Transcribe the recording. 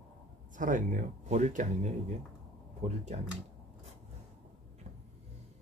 살아있네요. 버릴 게 아니네요. 이게 버릴 게 아닙니다.